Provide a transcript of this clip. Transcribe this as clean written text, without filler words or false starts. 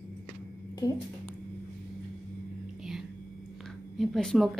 Okay. Ayan. May pa-smoke.